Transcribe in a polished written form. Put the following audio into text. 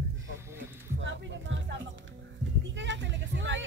Sabi ng mga kasama ko, hindi kaya talaga si Ryan.